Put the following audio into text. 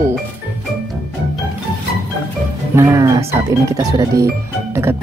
Nah, saat ini kita sudah di dekat.